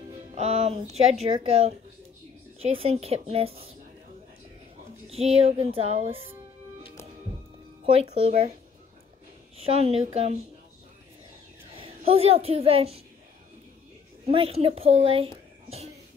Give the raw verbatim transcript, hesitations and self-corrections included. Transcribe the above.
Um, Jed Gyorko, Jason Kipnis, Gio Gonzalez, Corey Kluber, Sean Newcomb, Jose Altuve, Mike Napoli.